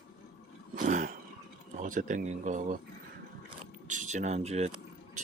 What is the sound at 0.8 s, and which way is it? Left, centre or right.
A man's voice, right.